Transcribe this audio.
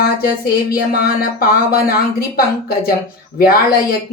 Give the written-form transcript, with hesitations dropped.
सेव्यमान पावनाङ्घ्रिपङ्कजं व्याळयज्ञ।